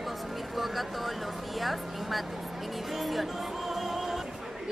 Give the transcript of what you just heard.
Consumir coca todos los días en mates, en infusiones.